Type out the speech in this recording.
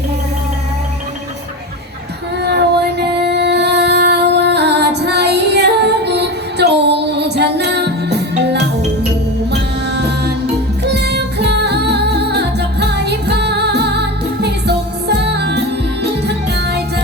ภาวนา ว่าชัยยังจงชนะเหล่าหมู่มารแคล้วคลาดจากภัยพานให้สุขสันต์ทั้งกายใจ